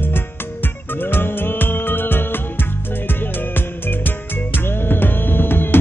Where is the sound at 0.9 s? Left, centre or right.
Left.